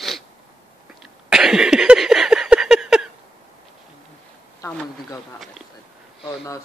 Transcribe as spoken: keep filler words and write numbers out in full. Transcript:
How am I going to go about this then? Oh no.